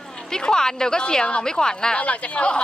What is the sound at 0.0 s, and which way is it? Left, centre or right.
Speech, centre.